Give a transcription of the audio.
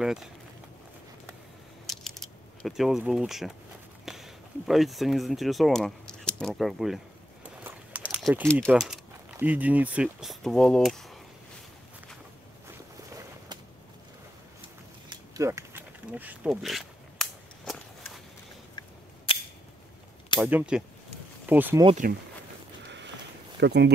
Блять. Хотелось бы лучше. Правительство не заинтересовано, чтобы на руках были какие-то единицы стволов. Так, ну что, блядь. Пойдемте посмотрим, как он будет.